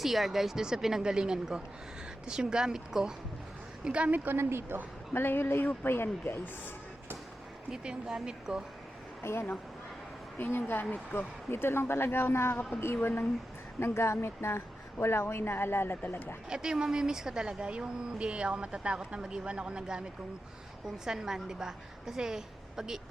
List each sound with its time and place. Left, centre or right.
0.0 s a woman's voice: centre
3.8 s a woman's voice: right
4.4 s speech: right
5.1 s speech: left
7.7 s a woman's voice: centre
9.2 s speech: left
10.3 s speech: left
13.7 s speech: left
16.0 s speech: left
16.5 s a woman's voice: centre